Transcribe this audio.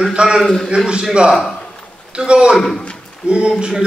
불타는 애국심과 뜨거운 우국충정.